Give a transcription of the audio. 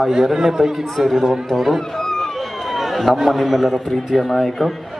ಎರಡನೇ ಪೈಕಿಗೆ ಸೇರಿರುವಂಥವರು ನಮ್ಮ ನಿಮ್ಮೆಲ್ಲರ ಪ್ರೀತಿಯ ನಾಯಕ.